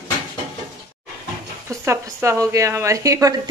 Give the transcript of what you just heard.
फुस्सा फुस्सा हो गया हमारी।